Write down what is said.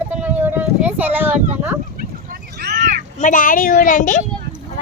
చూడండి ఫ్రెండ్స్ ఎలా కొడతాను. మా డాడీ చూడండి.